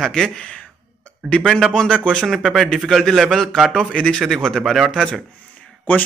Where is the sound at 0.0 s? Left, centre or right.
Centre.